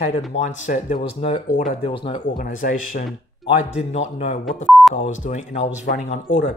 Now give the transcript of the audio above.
Mindset. There was no order, there was no organization. I did not know what the I was doing, and I was running on autopilot.